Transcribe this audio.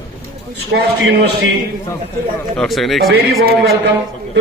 SKUAST University. A very warm welcome.